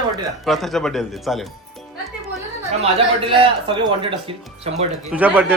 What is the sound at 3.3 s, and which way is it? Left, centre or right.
Speech, centre.